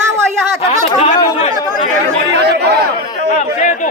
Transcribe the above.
આવો અહીંયા હાજર. આ બધા હાજર છે. આવશે તો.